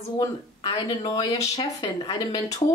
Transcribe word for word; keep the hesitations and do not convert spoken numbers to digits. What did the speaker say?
Eine neue Chefin, eine Mentorin.